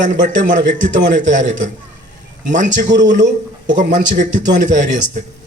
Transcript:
దాన్ని బట్టే మన వ్యక్తిత్వం అనేది తయారవుతుంది. మంచి గురువులు ఒక మంచి వ్యక్తిత్వాన్ని తయారు చేస్తాయి.